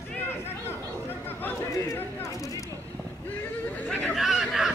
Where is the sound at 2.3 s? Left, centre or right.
Left.